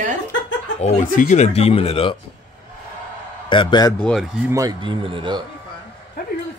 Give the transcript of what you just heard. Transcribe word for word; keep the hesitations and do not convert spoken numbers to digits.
Oh, is he gonna demon it up? At Bad Blood, he might demon it up. That'd be really.